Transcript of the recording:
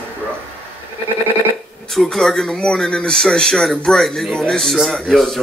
2 o'clock in the morning and the sun shining bright, nigga, on this side. Yo,